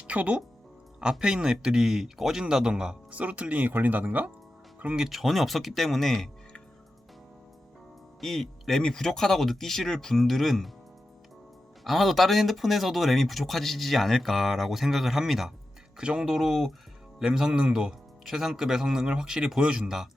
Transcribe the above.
켜도 앞에 있는 앱들이 꺼진다던가 스로틀링이 걸린다던가 그런 게 전혀 없었기 때문에 이 램이 부족하다고 느끼실 분들은 아마도 다른 핸드폰에서도 램이 부족하지 않을까라고 생각을 합니다. 그 정도로 램 성능도 최상급의 성능을 확실히 보여준다.